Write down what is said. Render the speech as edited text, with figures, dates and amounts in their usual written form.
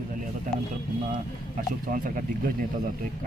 झाली, आता त्यानंतर पुन्हा अशोक चव्हाणसारखा दिग्गज नेता जातोय.